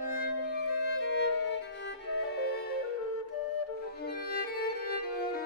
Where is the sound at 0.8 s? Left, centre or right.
Left.